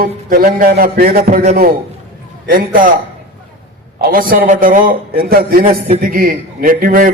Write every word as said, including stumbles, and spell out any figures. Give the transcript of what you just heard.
తెలంగాణ పేద ప్రజలు ఎంత అవసరపడ్డారో, ఎంత దీనస్థితికి నెట్టివే.